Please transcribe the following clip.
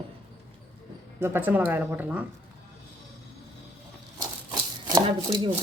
இந்த பச்சை மிளகாயில் போட்டுடலாம். நல்லா இப்படி குலுக்கி.